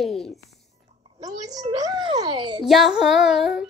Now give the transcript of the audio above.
No, it's not. Yeah, huh?